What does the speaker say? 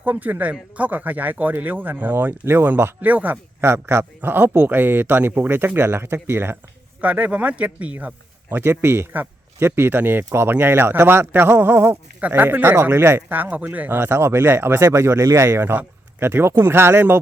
ความชื้นได้เขาก็ขยายกอได้เร็วคือกันครับ อ๋อเร็วมันบ่ เร็วครับ ครับครับเฮาปลูกไอ้ตอนนี้ปลูกได้จักเดือนแล้วครับจักปีแล้วฮะ ก็ได้ประมาณ7 ปีครับ อ๋อ7 ปี ครับ 7 ปีตอนนี้กอบักใหญ่แล้ว ครับ แต่ว่าเฮา ก็ตัดไปเรื่อย ตัดออกเรื่อย ถางออกไปเรื่อย ๆถางออกไปเรื่อยเอาไปใช้ประโยชน์เรื่อยๆมันเถาะก็ถือว่าคุ้มค่าเล่นบ่